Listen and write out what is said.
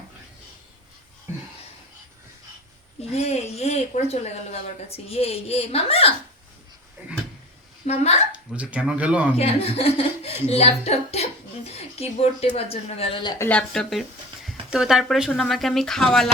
ইয়ে ইয়ে করে চলে গেল বাবার কাছে। ইয়ে ইয়ে মামা মামা বলছে কেন গেল আমি কেন ল্যাপটপটা কিবোর্ড টেপার জন্য গেল ল্যাপটপের। তো তারপরে সোনামাকে আমি খাওয়ালাম।